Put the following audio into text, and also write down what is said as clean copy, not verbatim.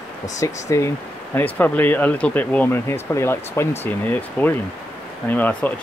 or 16, and it's probably a little bit warmer in here. It's probably like 20 in here. It's boiling. Anyway, I thought I'd